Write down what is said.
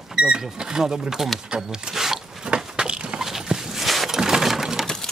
Dobrze, na dobry pomysł wpadłeś.